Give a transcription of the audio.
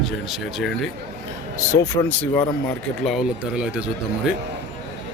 చేయండి, షేర్ చేయండి. So friends, ఈ వారం మార్కెట్లో ఆవుల ధరలు అయితే చూద్దాం మరి.